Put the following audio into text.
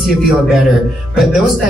You feel better. But those